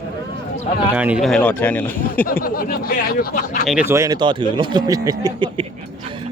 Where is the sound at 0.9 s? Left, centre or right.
Centre.